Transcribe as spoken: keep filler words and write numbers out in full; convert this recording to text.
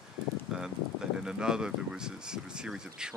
Um, then in another there was a sort of series of